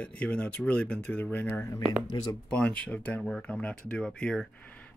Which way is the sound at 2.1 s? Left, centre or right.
Left.